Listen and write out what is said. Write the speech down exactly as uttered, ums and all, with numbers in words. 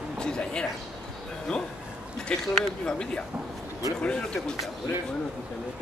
Cizañera, ¿no? Es que lo veo en mi familia. Con, con eso no te juntas. Con eso. Bueno, si.